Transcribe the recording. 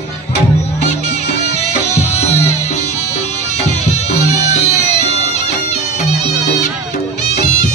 (no speech)